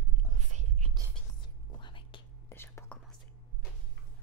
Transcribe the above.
On fait une fille ou un mec, déjà pour commencer.